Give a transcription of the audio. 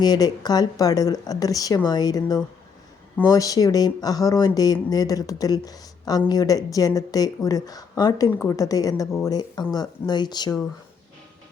അങ്ങയുടെ കാൽപ്പാടുകൾ അദൃശ്യമായിരുന്നു. മോശയുടെയും അഹറോന്റെയും നേതൃത്വത്തിൽ അങ്ങയുടെ ജനത്തെ ഒരു ആട്ടിൻകൂട്ടത്തെ എന്നപോലെ അങ്ങ് നയിച്ചു.